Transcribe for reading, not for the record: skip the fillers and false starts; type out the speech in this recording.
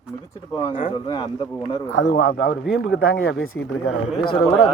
மிதிச்சிட்டு போவாங்கன்னு சொல்றேன், அந்த உணர்வு. அது அவர் வீம்புக்கு தாங்கய்யா பேசிக்கிட்டு இருக்காரு. அவர் பேசுறது பூரா.